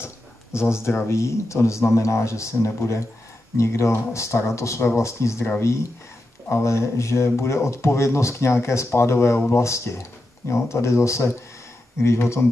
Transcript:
Za zdraví, to neznamená, že se nebude nikdo starat o své vlastní zdraví, ale že bude odpovědnost k nějaké spádové oblasti. Jo, tady zase, když o tom